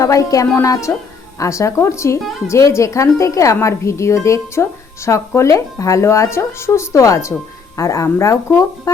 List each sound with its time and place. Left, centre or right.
0.0 s music: left
0.5 s a woman's voice: left